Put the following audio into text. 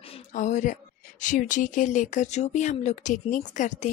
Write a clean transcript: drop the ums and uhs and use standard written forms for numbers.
और शिव जी के लेकर जो भी हम लोग टेक्निक्स करते।